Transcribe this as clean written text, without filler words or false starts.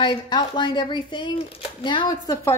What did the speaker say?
I've outlined everything. Now it's the fun.